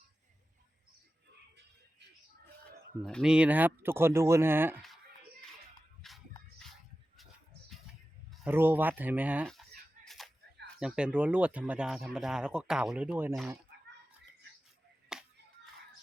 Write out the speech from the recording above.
นี่นะครับ ทุกคนดูนะฮะ รั้ววัดเห็นไหมฮะ ยังเป็นรั้วลวดธรรมดาธรรมดาแล้วก็เก่าเลยด้วยนะฮะ